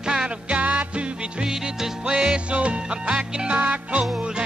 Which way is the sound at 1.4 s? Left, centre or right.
Centre.